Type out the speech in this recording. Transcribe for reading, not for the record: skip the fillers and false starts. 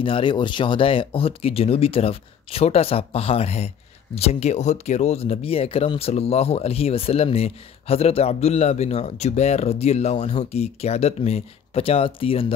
किनारे और शुहदाए उहद की जनूबी तरफ छोटा सा पहाड़ है। जंग उहद के रोज़ नबी अकरम सल्लल्लाहु अलैहि वसल्लम ने हज़रत अब्दुल्ला बिन जुबैर रज़ी अल्लाह अन्हु की क़यादत में 50 तीर।